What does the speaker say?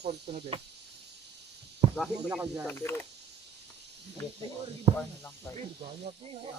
Ko dito na be. Gahi na ka dyan. Pero ano lang tayo.